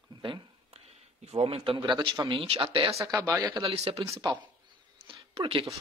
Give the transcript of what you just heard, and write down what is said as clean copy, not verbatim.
Entende? E vou aumentando gradativamente até essa acabar e aquela ali ser a principal. Por que que eu